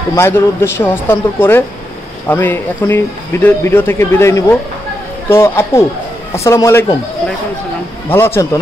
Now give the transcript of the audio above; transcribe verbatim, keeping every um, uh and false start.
মায়েদের উদ্দেশ্যে হস্তান্তর করে আমি এখনই ভিডিও থেকে বিদায় নিব। তো আপু আসসালামু আলাইকুম। ওয়ালাইকুম সালাম। ভালো আছেন তো?